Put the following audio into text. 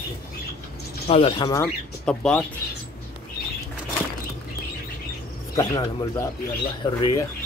هذا الحمام الطبات، فتحنا لهم الباب، يلا حرية.